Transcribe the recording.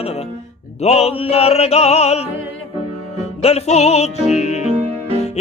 Donna regal del Fuji.